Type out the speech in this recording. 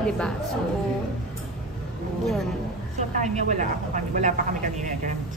Diba? So, yun. So, Tanya, wala pa kami kanina.